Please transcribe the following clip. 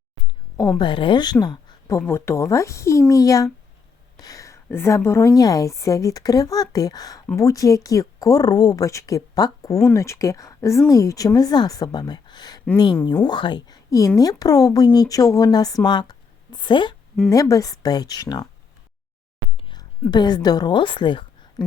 Обережно, побутова хімія. Забороняється відкривати будь-які коробочки, пакуночки з миючими засобами. Не нюхай і не пробуй нічого на смак. Це небезпечно. Без дорослих.